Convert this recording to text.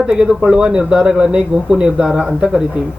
ತೆಗೆದುಕೊಳ್ಳುವ ನಿರ್ಧಾರಗಳನ್ನೇ ಗುಂಪು ನಿರ್ಧಾರ ಅಂತ ಕರಿತೀವಿ.